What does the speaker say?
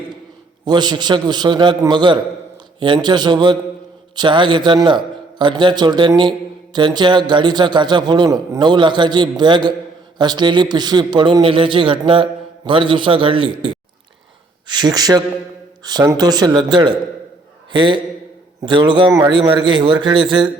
व शिक्षक विश्वनाथ मगर यांच्यासोबत चहा घेताना अज्ञात चोरट्यांनी त्यांच्या गाडीचा काचा फोडून 9 लाखाची बॅग असलेली पिशवी पळून नेल्याची घटना भरदिवसा घडली. शिक्षक संतोष लद्दड हे देऊळगाव माळीमार्गे हिवरखेड येथे.